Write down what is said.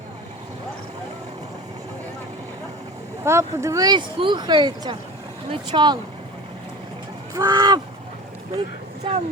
Пап, дивись, слухається. Плечом. Пап! Плечом.